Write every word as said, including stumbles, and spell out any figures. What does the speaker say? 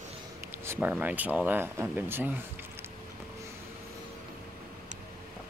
Spider mites, all that I've been seeing.